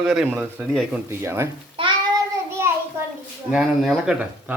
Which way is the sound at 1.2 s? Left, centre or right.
Right.